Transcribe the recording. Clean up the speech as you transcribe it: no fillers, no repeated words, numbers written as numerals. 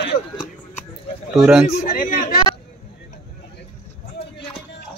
2 runs.